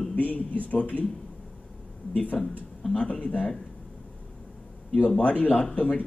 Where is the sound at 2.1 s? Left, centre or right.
Left.